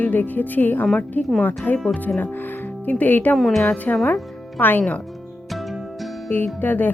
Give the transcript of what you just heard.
দেখেছি আমার ঠিক মাথায় পড়ছে না, কিন্তু এইটা মনে আছে আমার, পাইনর। এইটা।